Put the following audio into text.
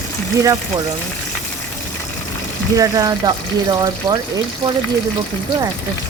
জিরা ফোড়ন। জিরাটা দিয়ে দেওয়ার পর এরপরে দিয়ে দেবো কিন্তু একটা।